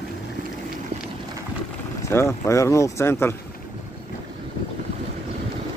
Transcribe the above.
Все, повернул в центр.